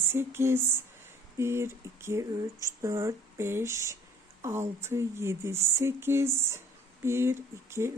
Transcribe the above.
8, 1, 2, 3, 4, 5, 6, 7, 8, 1, 2,